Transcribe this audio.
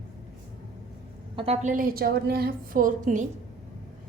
आता आपल्याला ह्याच्यावरनी ह्या फोर्कनी.